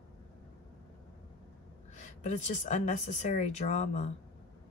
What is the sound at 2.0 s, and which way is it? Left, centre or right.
Speech, left.